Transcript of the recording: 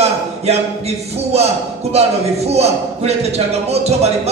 Ya kifua, kubanwa vifua, kuleta changamoto mbalimbali.